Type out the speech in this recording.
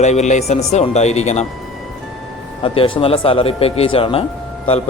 Driving licence ഉണ്ടായിരിക്കണം. അത്യാവശ്യം നല്ല സാലറി പാക്കേജാണ്. താല്പര്യം.